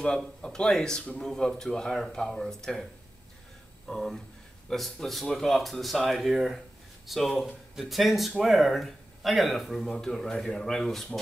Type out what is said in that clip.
Up a place, we move up to a higher power of 10. Let's look off to the side here. So the 10 squared, I got enough room, I'll do it right here. I write a little small.